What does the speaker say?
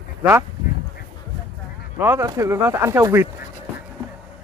Dạ. Nó sẽ ăn theo vịt.